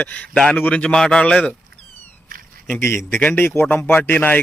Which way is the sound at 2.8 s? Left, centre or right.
Left.